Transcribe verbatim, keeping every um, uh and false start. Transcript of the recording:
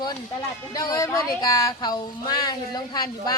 ตลาด น้องเอ้ยเมื่อนี้กาเขามาเห็นลงทานอยู่บ้าน.